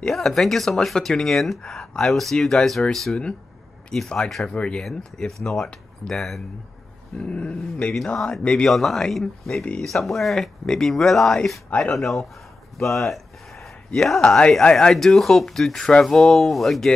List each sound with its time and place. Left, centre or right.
0.1 s speech: centre
4.5 s speech: centre
7.2 s speech: centre
8.6 s speech: centre
12.7 s a sound: centre
13.9 s speech: centre
14.6 s speech: centre